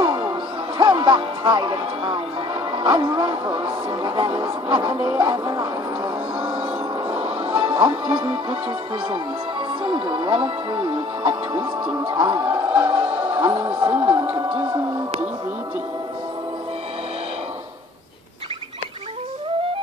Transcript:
Turn back tide and time. Unravel Cinderella's happily ever after. Walt Disney Pictures presents Cinderella 3, A Twist in Time. Coming soon to Disney DVD.